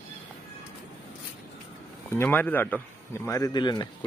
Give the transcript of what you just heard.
കുഞ്ഞന്മാരിതാട്ടോ, കുഞ്ഞന്മാരിതിൽ തന്നെ.